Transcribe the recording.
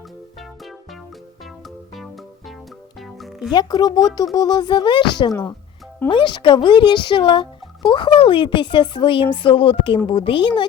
Як роботу було завершено, мишка вирішила похвалитися своїм солодким будиночком.